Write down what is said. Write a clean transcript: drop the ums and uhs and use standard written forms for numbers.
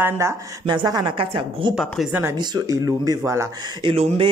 Mais azaka na kati ya groupe ya président na biso Elombe. Voilà, Elombe.